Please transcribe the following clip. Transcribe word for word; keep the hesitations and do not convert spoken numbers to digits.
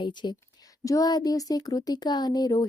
છે. જો આ દિવસે કૃતિકા અને રોહિત.